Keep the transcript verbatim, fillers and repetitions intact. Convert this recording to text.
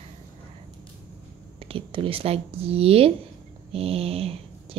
Kita tulis lagi nih.